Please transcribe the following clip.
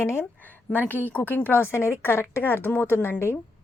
మనకి cooking process అనేది కరెక్ట్గా అర్థమవుతుందండి.